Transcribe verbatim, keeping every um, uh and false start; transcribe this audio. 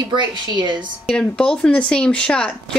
Bright she is. Get them both in the same shot.